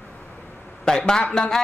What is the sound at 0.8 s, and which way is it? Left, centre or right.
Speech, centre.